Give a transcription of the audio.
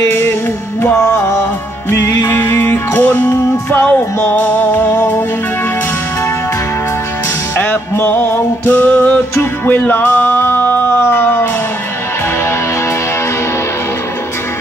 งว่ามีคนเฝ้ามอง แอบมองเธอทุกเวลา